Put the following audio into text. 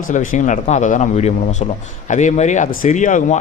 சில விஷயங்கள் நடக்கும். அதை தான் நம்ம வீடியோ மூலமாக சொல்லுவோம். அதே மாதிரி அது சரியாகுமா?